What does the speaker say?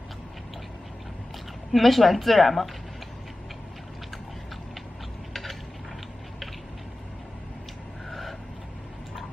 你们喜欢孜然吗？